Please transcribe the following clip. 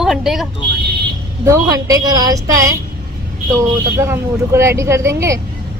घंटे का 2 घंटे का रास्ता है, तो तब तक हम मोटू को रेडी कर देंगे।